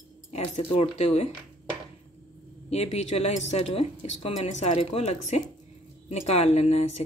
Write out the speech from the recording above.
ऐसे तोड़ते हुए। ये बीच वाला हिस्सा जो है इसको मैंने सारे को अलग से निकाल लेना है ऐसे।